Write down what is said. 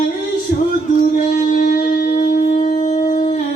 সুদূরে।